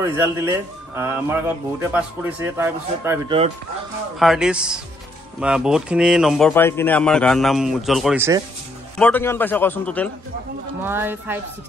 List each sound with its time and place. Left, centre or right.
0.0 s a man's voice: centre
3.3 s speech: right
4.2 s a man's voice: centre
10.8 s a man's voice: centre